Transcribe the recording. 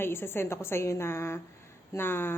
May isasend ako sa iyo na